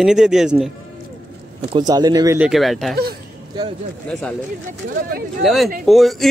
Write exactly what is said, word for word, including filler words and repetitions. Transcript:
नहीं दे दिया इसने, कुछ साले ने भी लेके बैठा है। चलो चल ले साले ले। ओ।